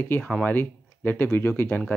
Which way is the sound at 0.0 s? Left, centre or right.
Left.